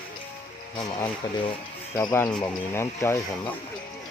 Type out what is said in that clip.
ถ้าบ่อั้นก็เดี๋ยวจาวบ้านบ่มีน้ำใจ๊กั๋นละ